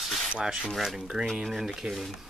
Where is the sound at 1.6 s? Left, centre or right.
Centre.